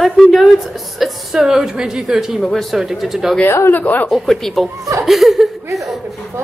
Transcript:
Like, we know it's so 2013, but we're so addicted to dog hair. Oh, look, awkward people. We're the awkward people.